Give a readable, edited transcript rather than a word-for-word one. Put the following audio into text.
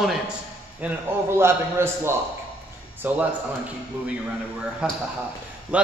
In an overlapping wrist lock. So I'm gonna keep moving around everywhere. Ha ha ha.